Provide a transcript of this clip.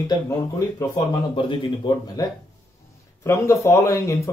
ನೀಟಾಗಿ ನೋಡ್ಕೊಳ್ಳಿ, ಪ್ರೊಫಾರ್ಮಾನು ಬರ್ದಿದ್ದೀನಿ ಬೋರ್ಡ್ ಮೇಲೆ. From the following.